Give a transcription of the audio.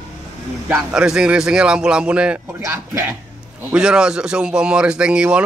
Gundang. Risting-ristinge lampu-lampune. Kabeh. Kuwi cara seumpama risting ngiwo.